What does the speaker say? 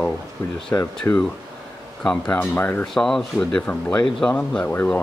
We just have two compound miter saws with different blades on them. That way we'll